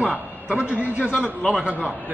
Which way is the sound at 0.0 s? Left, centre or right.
Right.